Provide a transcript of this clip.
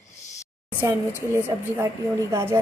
Sandwich के लिए सब्जी काटी और गाजर।